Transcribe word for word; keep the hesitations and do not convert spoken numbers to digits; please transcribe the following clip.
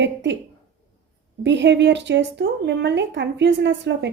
వ్యక్తి బిహేవియర్ చేస్తూ మిమ్మల్ని కన్ఫ్యూజ్నెస్లో.